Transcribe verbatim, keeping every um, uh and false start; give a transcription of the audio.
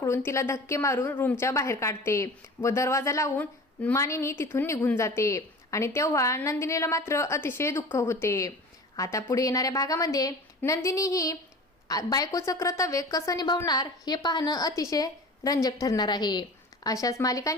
तिला धक्के मारून रूमच्या बाहेर काढते व दरवाजा लावून मानिनी तिथून निघून जाते आणि तेव्हा नंदिनीला मात्र अतिशय दुःख होते. आता पुढे येणाऱ्या भागामध्ये नंदिनी ही बायकोचं कर्तव्य कसं निभावणार हे पाहणं अतिशय रंजक ठरणार आहे. अशाच मालिकां.